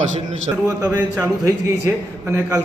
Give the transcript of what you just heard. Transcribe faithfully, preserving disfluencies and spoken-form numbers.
મશીનની શરૂઆત હવે ચાલુ થઈ જ ગઈ છે અને કાલ.